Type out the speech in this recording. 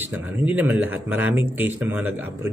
Ng ano, hindi naman lahat, maraming case ng mga nag-abroad.